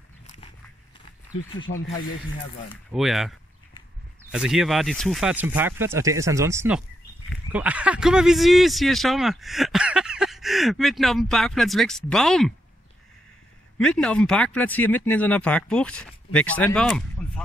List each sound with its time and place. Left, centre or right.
2.7 s speech: centre
13.7 s speech: centre